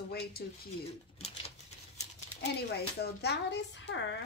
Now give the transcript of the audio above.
Way too cute. Anyway, so that is her.